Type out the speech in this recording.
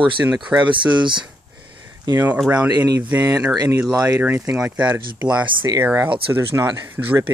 In the crevices, you know, around any vent or any light or anything like that, it just blasts the air out so there's not dripping.